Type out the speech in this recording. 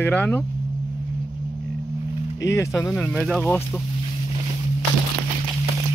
Grano y estando en el mes de agosto.